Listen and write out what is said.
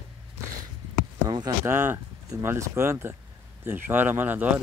Vamos cantar, que mal espanta, quem chora mal adora.